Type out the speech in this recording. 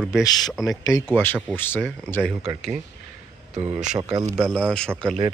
বেশ অনেকটাই কুয়াশা পড়ছে, যাই হোক আর কি। তো সকালবেলা সকালের।